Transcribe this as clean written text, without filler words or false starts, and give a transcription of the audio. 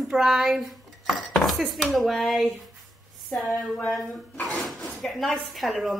Brown, sizzling away. So to get a nice colour on.